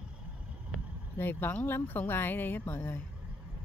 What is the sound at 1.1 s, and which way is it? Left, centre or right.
Speech, left.